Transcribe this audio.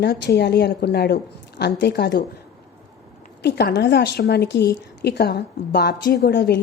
చేయాలి అనుకున్నాడు. అంతేకాదు, ఇక అనాథ ఆశ్రమానికి ఇక బాబ్జీ కూడా వెళ్ళి.